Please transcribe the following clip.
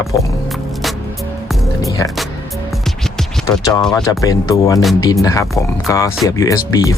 ผม ตัวนี้ฮะ ตัวจอก็จะเป็นตัว1 DIN นะครับผมก็เสียบ USB.